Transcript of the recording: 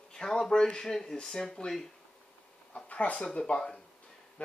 Calibration is simply a press of the button.